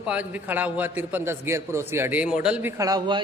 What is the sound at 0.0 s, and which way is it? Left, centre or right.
A man's voice, centre.